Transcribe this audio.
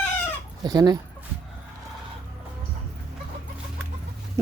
এখানে।